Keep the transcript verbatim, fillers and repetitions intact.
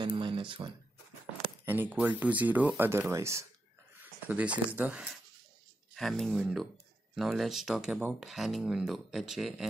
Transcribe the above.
N minus one and equal to zero otherwise. So this is the Hamming window. Now let's talk about Hanning window, H A N.